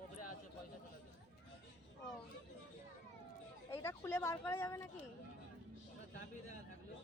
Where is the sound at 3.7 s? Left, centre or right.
Centre.